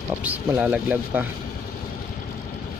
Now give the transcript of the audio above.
Oops, malalaglag pa.